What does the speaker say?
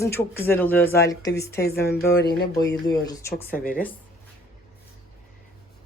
Çok güzel oluyor, özellikle biz teyzemin böreğine bayılıyoruz. Çok severiz.